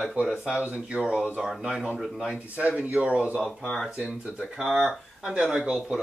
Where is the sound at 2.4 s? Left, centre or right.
Right.